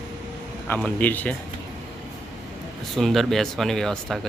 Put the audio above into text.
આ મંદિર છે, સુંદર બેસવાની વ્યવસ્થા કરી.